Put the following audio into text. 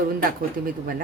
करून दाखवते मी तुम्हाला.